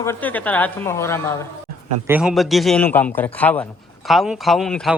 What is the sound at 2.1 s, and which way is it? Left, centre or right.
A man's voice, centre.